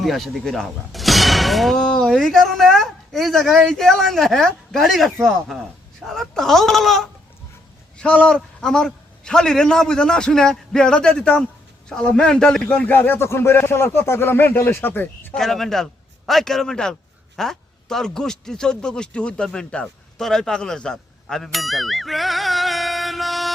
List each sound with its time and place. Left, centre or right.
0.0 s a man's voice: centre
12.6 s speech: centre
15.4 s a man's voice: centre